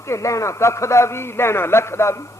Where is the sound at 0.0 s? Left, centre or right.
Left.